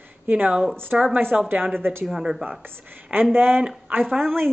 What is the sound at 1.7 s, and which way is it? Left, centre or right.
Speech, right.